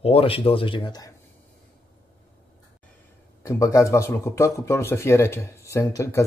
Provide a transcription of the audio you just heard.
O oră și 20 de minute. Când băgați vasul în cuptor, cuptorul să fie rece. Se încălzește.